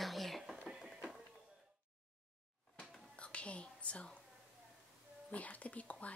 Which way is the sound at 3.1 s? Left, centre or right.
Left.